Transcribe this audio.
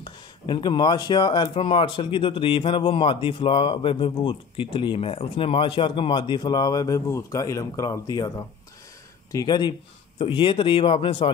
इनके माशियात, Alfred Marshall की जो तारीफ़ है ना, वो मादी फलाह व बहबूद की तलीम है। उसने माशियात को मादी फलाह व बहबूद का इल्म करार दिया था। ठीक है जी, तो ये तारीफ़ आपने।